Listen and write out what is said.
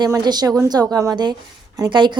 म्हणजे शगुन चौकामध्ये आणि काही.